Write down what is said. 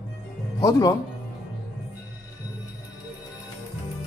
Hadi lan.